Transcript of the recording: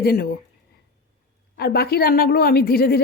নেব। আর বাকি রান্নাগুলো আমি ধীরে ধীরে।